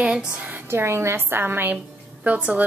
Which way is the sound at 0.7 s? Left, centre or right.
Right.